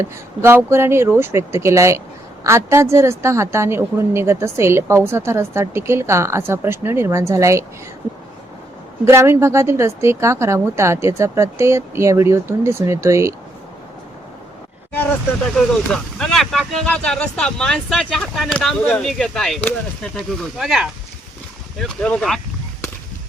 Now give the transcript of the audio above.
गावकऱ्यांनी रोष व्यक्त केलाय. आता जर रस्ता हाताने उखडून निघत असेल, पावसात हा रस्ता टिकेल का, असा प्रश्न निर्माण झालाय. ग्रामीण भागातील रस्ते का खराब होतात याचा प्रत्यय या व्हिडिओतून दिसून येतोय. रस्ता टाकळगावचा. बघा, टाकळगावचा रस्ता माणसाच्या हाताने डांबर निघत आहे. बघा रस्ता टाकळगावचा. बघा. हे बघा.